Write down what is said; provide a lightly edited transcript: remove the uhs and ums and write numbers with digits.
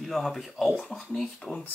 Habe ich auch noch nicht. Und